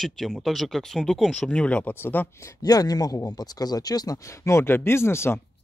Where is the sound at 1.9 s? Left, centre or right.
Left.